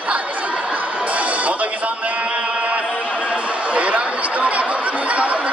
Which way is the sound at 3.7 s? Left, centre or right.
Right.